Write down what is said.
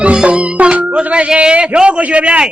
ကိုစပယ်ရှင် ပြောကိုရွှေပြိုင်။